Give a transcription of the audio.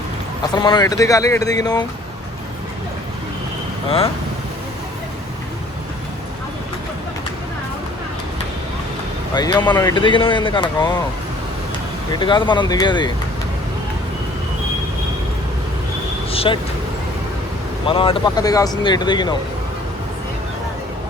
అసలు మనం ఎటు దిగాలి, ఎటు దిగినాం? ఆ? అయ్యో, మనం ఎటు దిగినాం ఏంది కనకం? ఇటు కాదు మనం దిగేది. షట్, మనం అటు పక్క దిగాల్సింది, ఇటు దిగినాం.